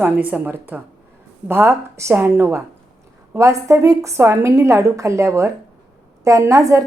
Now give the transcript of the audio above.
स्वामी समर्थ. भाग 96वा. वास्तविक स्वामींनी लाडू खाल्ल्यावर त्यांना जर